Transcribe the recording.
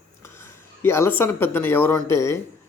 ఈ అల్లసాని పెద్దన ఎవరు అంటే